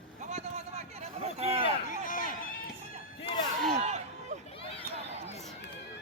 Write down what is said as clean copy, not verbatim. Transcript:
Давай, давай, давай, Киря, давай. Киря! Киря!